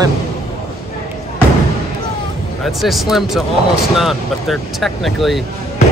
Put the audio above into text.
I'd say slim to almost none, but they're technically